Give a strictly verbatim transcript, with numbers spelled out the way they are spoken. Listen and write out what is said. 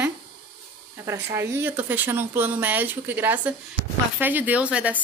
É pra sair, eu tô fechando um plano médico que graças com a fé de Deus vai dar